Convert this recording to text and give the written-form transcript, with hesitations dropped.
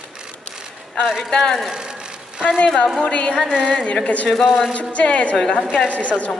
일단 한 해 마무리하는 이렇게 즐거운 축제에 저희가 함께 할 수 있어서 정말.